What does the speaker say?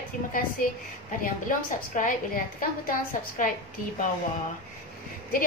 Terima kasih. Pada yang belum subscribe, boleh tekan butang subscribe di bawah. Jadi